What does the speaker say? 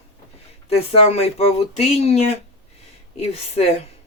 Те саме й павутиння, і все.